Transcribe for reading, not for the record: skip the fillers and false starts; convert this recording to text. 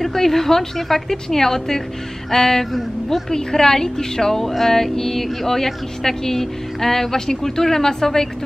Tylko i wyłącznie faktycznie o tych głupich reality show i o jakiejś takiej właśnie kulturze masowej,